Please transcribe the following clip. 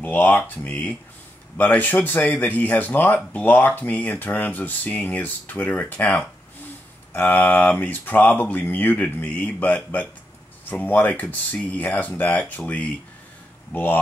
Blocked me. But I should say that he has not blocked me in terms of seeing his Twitter account. He's probably muted me, but from what I could see, he hasn't actually blocked.